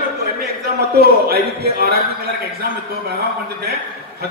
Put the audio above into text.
MA exam ಮತ್ತು IBP RRB clerk exam ಇತ್ತು, ಬೆಳಗಾವಿ ಬಂದಿದ್ದೆ.